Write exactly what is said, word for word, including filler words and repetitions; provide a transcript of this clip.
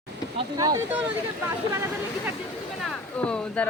তাড়াতাড়ি তোর ওদিকে বাঁশি বাজাতে গিটার যেতে দিবে না। ও দাঁড়া।